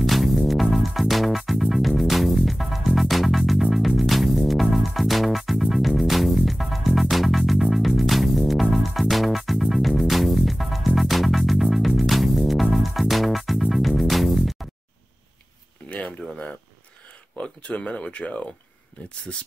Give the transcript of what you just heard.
Yeah, I'm doing that. Welcome to A Minute with Joe. It's the